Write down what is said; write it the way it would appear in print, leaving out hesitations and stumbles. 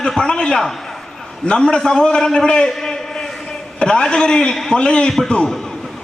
പണമില്ല. നമ്മുടെ സഹോദരൻ ഇവിടെ രാജഗിരിയിൽ കൊല ചെയ്യപ്പെട്ടു.